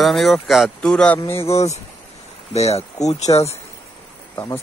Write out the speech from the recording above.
Amigos, captura, amigos. Vea, cuchas. Estamos.